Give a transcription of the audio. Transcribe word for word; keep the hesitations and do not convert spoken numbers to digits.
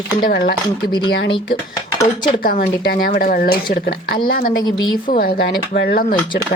ബീഫിന്റെ വെള്ളം എനിക്ക് ബിരിയാണിക്ക് ഒഴിച്ചെടുക്കാൻ വേണ്ടിയിട്ടാണ് ഞാൻ ഇവിടെ വെള്ളം ഒഴിച്ചെടുക്കണത്. അല്ലാന്നുണ്ടെങ്കിൽ ബീഫ് വേകാൻ വെള്ളം ഒഴിച്ചെടുക്കണം.